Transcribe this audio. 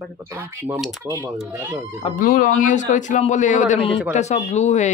আর blue রং use করেছিলাম বলে ওদের মুখটা সব ব্লু হয়ে।